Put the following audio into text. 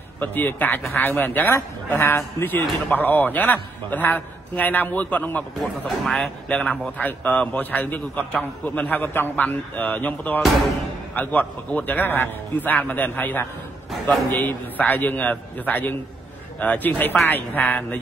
ពិតជាកាចសាហាវមែនអញ្ចឹងណាគាត់ថានេះជារបស់ល្អអញ្ចឹងណាគាត់ថាថ្ងៃណាមួយគាត់នឹងមកប្រកួតនៅស្រុកខ្មែរលក្ខណៈអំបោថៅអំបោឆៅនេះគឺគាត់ចង់ប្រកួតមិនហើយគាត់ចង់បានខ្ញុំផ្ទាល់ទៅរួមឲ្យគាត់ប្រកួតអញ្ចឹងណាគឺស្អាតមែនទែនហើយថាគាត់និយាយភាសាយើងជាងថៃហ្វាយថា។